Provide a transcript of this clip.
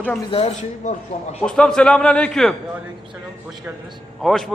Hocam bizde her şey var şu an aşağı. Ustam selamun aleyküm. Aleykümselam. Hoş geldiniz. Hoş.